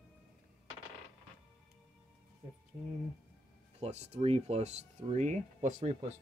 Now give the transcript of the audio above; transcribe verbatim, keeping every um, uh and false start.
fifteen. Plus three, plus three. Plus three, plus